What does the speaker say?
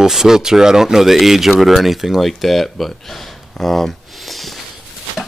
Filter. I don't know the age of it or anything like that, but.